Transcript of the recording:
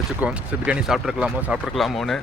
வச்சுக்கோம். ஸோ பிரியாணி சாப்பிட்ருக்கலாமோ சாப்பிட்ருக்கலாமோன்னு.